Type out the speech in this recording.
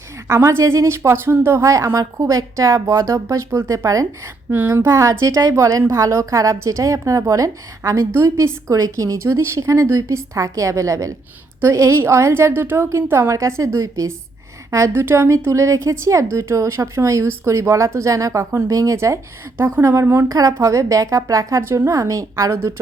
আমার যে জিনিস পছন্দ হয়, আমার খুব একটা বদ অভ্যাস বলতে পারেন বা যেটাই বলেন, ভালো খারাপ যেটাই আপনারা বলেন, আমি 2 পিস করে কিনি যদি সেখানে 2 পিস থাকে অ্যাভেলেবেল। তো এই অয়েল জার দুটোও কিন্তু আমার কাছে 2 পিস, দুটো আমি তুলে রেখেছি আর দুটো সবসময় ইউজ করি। বলা তো যায় না কখন ভেঙে যায়, তখন আমার মন খারাপ হবে। ব্যাকআপ রাখার জন্য আমি আরও দুটো।